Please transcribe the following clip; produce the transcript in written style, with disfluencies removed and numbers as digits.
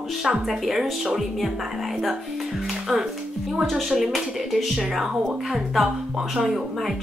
上在别人手里面买来的。因为这是 limited edition，然后我看到网上有卖。